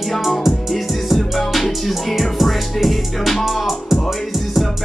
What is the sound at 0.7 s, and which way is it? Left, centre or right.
Music, centre.